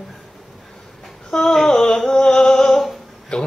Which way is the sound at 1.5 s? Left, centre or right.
Centre.